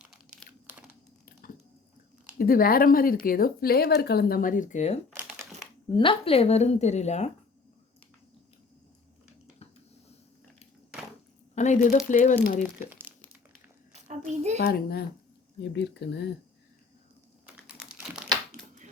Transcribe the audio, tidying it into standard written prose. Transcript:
இது வேற மாதிரி இருக்கு, ஏதோ ஃப்ளேவர் கலந்த மாதிரி இருக்கு. என்ன ஃப்ளேவர்னு தெரியல. ஆனால் இது ஏதோ ஃப்ளேவர் மாதிரி இருக்கு. அப்ப இது பாருங்களேன் எப்படி இருக்குன்னு.